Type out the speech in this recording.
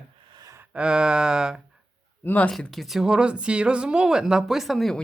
Наслідків цієї розмови написаний у